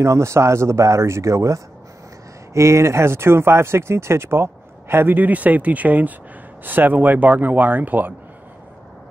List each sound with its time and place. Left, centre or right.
0.0 s speech: right